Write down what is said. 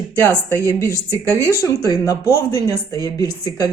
Життя стає більш цікавішим, то й наповнення стає більш цікавішим.